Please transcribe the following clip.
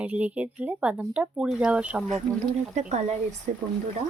লেগে দিলে বাদামটা পুড়ে যাওয়ার সম্ভাবনা সুন্দর একটা কালার এসছে বন্ধুরা।